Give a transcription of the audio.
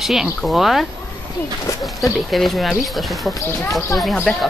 És ilyenkor többé-kevésbé már biztos, hogy fogsz tudni fotózni, ha bekapsz.